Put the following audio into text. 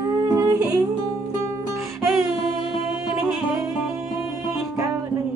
Ơ, anai, kâo anai.